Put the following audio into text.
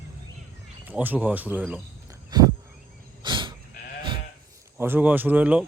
অসুখ হওয়া শুরু হলো, অসুখ হওয়া শুরু হলো।